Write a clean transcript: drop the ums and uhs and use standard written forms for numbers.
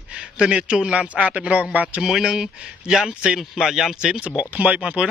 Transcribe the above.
ធានាជូនឡានស្អាតតែម្ដងបាទជាមួយនឹងយ៉ានស៊ីនបាទយ៉ានស៊ីនសបកថ្មីបងប្អូន។